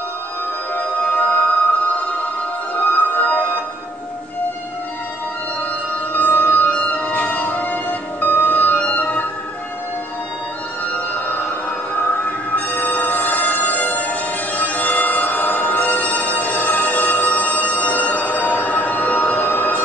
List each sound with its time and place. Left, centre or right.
0.7 s music: left
6.1 s music: left
10.9 s a sound: left
11.9 s music: left